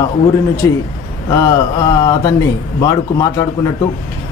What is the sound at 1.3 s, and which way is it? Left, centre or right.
Mantra, centre.